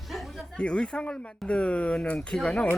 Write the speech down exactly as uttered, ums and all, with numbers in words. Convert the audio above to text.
이 의상을 만드는 기간은 어느